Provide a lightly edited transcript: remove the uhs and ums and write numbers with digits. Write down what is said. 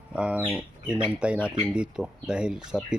Ang inantay natin dito dahil sa